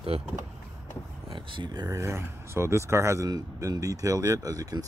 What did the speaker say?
The back seat area. So this car hasn't been detailed yet, as you can